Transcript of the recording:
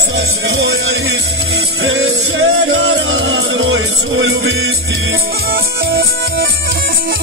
Šta će moja ići, neće ga Radvojicu ljubiti.